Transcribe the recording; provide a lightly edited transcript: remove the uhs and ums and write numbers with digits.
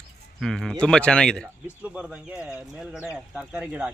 ಹ್ಞೂ ಹ್ಞೂ ತುಂಬ ಚೆನ್ನಾಗಿದೆ. ಬಿಸಿಲು ಬರ್ದಂಗೆ ಮೇಲ್ಗಡೆ ತರಕಾರಿ ಗಿಡ.